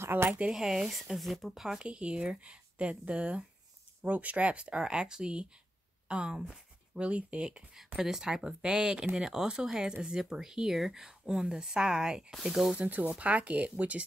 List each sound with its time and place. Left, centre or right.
0.1 s speech: right
0.5 s speech: centre
1.8 s speech: right
12.7 s speech: right